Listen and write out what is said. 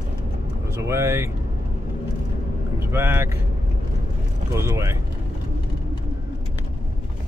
Goes away, comes back, goes away.